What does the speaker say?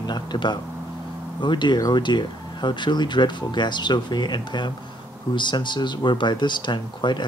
Knocked about. "Oh dear, oh dear, how truly dreadful," gasped Sophy and Pam, whose senses were by this time quite at